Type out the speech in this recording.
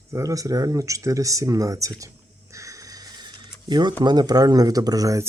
Зараз реально 4,17. І от в мене правильно відображається.